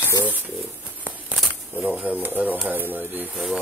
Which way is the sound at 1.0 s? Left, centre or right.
Right.